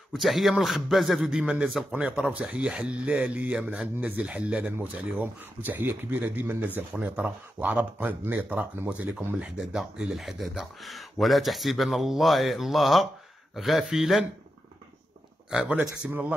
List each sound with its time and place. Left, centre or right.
0.1 s speech: centre
1.2 s speech: centre
5.2 s speech: right
9.6 s speech: centre
15.5 s speech: centre